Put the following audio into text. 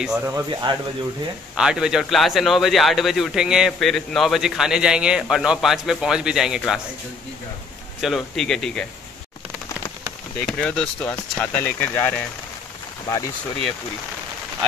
और हम अभी 8 बजे उठे। 8 बजे, और क्लास है 9 बजे। 8 बजे उठेंगे, फिर 9 बजे खाने जाएंगे और 9:05 में पहुंच भी जाएंगे क्लास। चलो ठीक है, ठीक है। देख रहे हो दोस्तों, आज छाता लेकर जा रहे हैं, बारिश हो रही है पूरी।